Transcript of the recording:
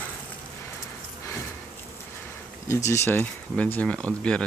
I dzisiaj będziemy odbierać.